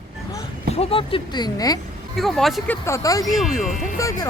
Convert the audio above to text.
초밥집도 있네. 이거 맛있겠다. 딸기 우유. 생딸기.